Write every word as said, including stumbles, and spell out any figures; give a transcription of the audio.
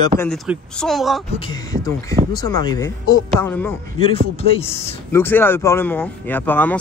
Apprennent des trucs sombres, hein. Ok, donc nous sommes arrivés au Parlement. Beautiful place. Donc c'est là le Parlement, hein. Et apparemment.